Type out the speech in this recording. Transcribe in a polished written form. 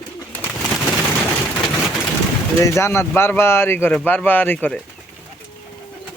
এই জান্নাত বারবারই করে, বারবারই করে।